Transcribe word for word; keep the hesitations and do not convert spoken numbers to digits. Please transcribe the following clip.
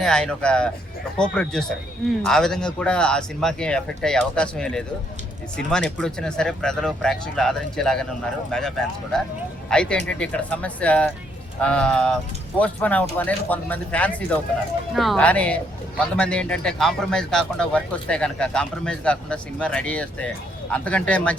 ఆయన ఒక co producer. ఆ విధంగా కూడా ఆ సినిమాకి ఎఫెక్ట్ అయ్యే అవకాశం ఏం లేదు. ఈ సినిమాని ఎప్పుడు వచ్చినా సరే ప్రజలు, ప్రేక్షకులు ఆదరించేలాగానే ఉన్నారు, మెగా ఫ్యాన్స్ కూడా. అయితే ఏంటంటే ఇక్కడ సమస్య పోస్ట్ పోన్ అవటం అనేది కొంతమంది ఫ్యాన్స్ ఇది అవుతున్నారు. కానీ కొంతమంది ఏంటంటే కాంప్రమైజ్ కాకుండా వర్క్ వస్తే కనుక, కాంప్రమైజ్ కాకుండా సినిమా రెడీ చేస్తే అంతకంటే మంచి.